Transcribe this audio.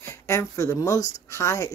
And for the Most High.